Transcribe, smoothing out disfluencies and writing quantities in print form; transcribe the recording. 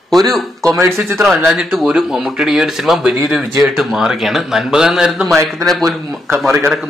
ഒരു കൊമേഴ്സ്യൽ ചിത്രം അല്ലാഞ്ഞിട്ട് പോലും മമ്മൂട്ടിയുടെ ഈ ഒരു സിനിമ വലിയൊരു വിജയമായിട്ട് മാറുകയാണ്. നൻപകൽ നേരത്ത് മയക്കത്തിനെ പോലും മറികടക്കുന്ന.